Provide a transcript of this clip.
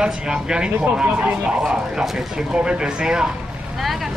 钱啊，毋惊恁看啦，老啊，6、8千块欲对生啊。